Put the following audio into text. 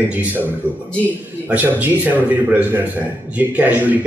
G7 के ऊपर। जी। अच्छा, अब G7 के जो प्रेसिडेंट्स हैं, ये कैजुअली।